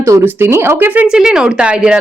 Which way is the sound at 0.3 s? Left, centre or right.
Right.